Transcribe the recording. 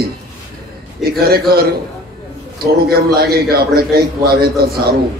એ ખરેખર થોડુંક એમ લાગે કે આપણે કંઈક વાવેતર સારું.